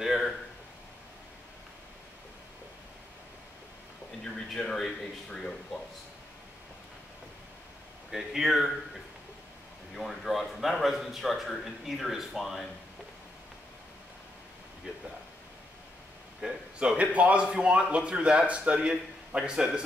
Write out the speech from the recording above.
There, and you regenerate H3O plus. Okay, here, if you want to draw it from that resonance structure, and either is fine, you get that. Okay, so hit pause if you want, look through that, study it. Like I said, this